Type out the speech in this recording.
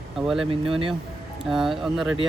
അതുപോലെ മിന്നൂനെയും ഒന്ന് റെഡി.